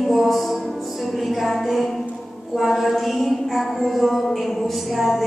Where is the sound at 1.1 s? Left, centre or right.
Centre.